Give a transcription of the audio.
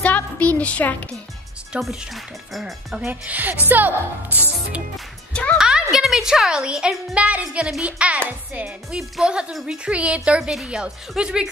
Stop being distracted. Don't be distracted for her, okay? So, I'm gonna be Charlie and Maddie's gonna be Addison. We both have to recreate their videos. We have to